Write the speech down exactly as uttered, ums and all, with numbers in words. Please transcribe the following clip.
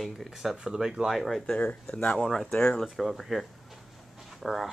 Except for the big light right there and that one right there. Let's go over here.